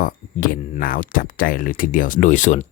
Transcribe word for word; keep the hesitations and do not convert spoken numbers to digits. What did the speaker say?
เย็นหนาวจับใจเลยทีเดียว โดยส่วน